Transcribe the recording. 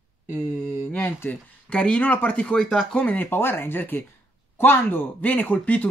E niente, carino la particolarità come nei Power Ranger che quando viene colpito.